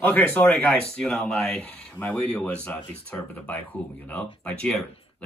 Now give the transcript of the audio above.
Okay, sorry guys, you know, my video was disturbed by whom, you know? By Jerry.